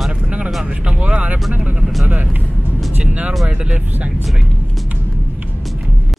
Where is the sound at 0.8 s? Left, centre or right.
Centre.